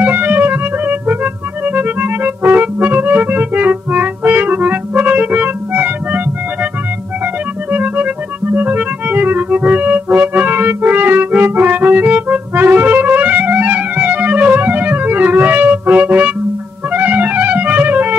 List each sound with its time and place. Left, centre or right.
0.0 s music: right
7.7 s music: right